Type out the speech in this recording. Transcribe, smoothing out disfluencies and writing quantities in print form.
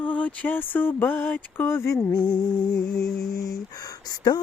Часу батько він мій.